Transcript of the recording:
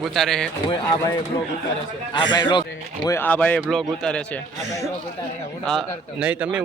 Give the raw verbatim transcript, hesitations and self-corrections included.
ઉતારે છે. હું આ ભાઈ બ્લોગ ઉતારે છે. આ ભાઈ બ્લોગ. હું આ ભાઈ બ્લોગ ઉતારે છે. આ ભાઈ બ્લોગ ઉતારે છે, હું આ નહીં, તમે.